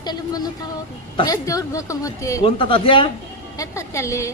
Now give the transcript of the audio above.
त्याला म्हणत आहो, हेच देऊन भक्कम होते. कोणता तात्या? हे तात्याले.